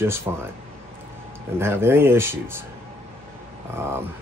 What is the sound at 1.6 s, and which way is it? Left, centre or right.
Speech, centre.